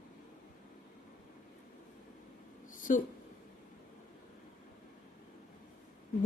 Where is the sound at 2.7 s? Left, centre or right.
Left.